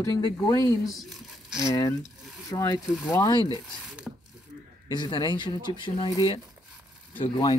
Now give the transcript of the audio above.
Putting the grains and try to grind it. Is it an ancient Egyptian idea to grind?